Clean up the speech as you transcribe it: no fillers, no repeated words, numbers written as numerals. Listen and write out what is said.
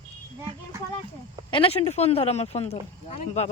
Dragon ফল আছে। এ না শুনটু, phone ধরো, আমার ফোন ধরো বাবা।